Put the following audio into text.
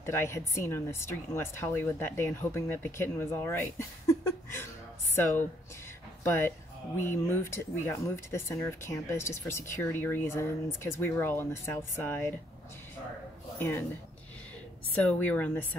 That I had seen on the street in West Hollywood that day and hoping that the kitten was all right. So, but we got moved to the center of campus just for security reasons, because we were all on the south side. And so we were on the